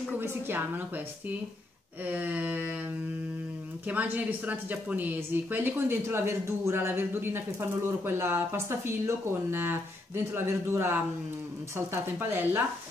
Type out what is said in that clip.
Come si chiamano questi? Che mangi nei ristoranti giapponesi, quelli con dentro la verdura, la verdurina che fanno loro, quella pasta fillo con dentro la verdura saltata in padella.